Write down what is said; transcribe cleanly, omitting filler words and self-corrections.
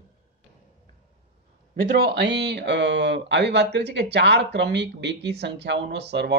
મિત્રો, અહીં આવી વાત કરી છે કે ચાર ક્રમિક બેકી સંખ્યાઓનો સરવાળો.